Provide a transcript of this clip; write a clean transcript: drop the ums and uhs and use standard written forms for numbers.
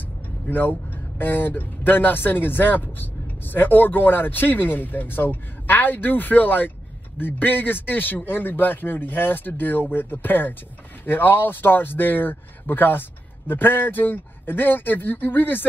You know, and they're not setting examples or going out achieving anything. So I do feel like the biggest issue in the black community has to deal with the parenting. It all starts there, because the parenting, and then if we can